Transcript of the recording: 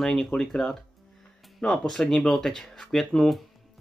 Několikrát. No a poslední bylo teď v květnu.